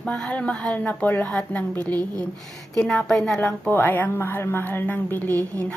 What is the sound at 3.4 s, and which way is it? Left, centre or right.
A woman's voice, left.